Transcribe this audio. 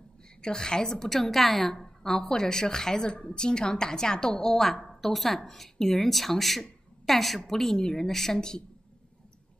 这个孩子不正干呀，或者是孩子经常打架斗殴啊，都算女人强势，但是不利女人的身体。